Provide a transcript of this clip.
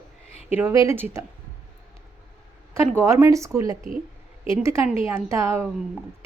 20,000 జీతం. కానీ గవర్నమెంట్ స్కూళ్ళకి ఎందుకండి అంత?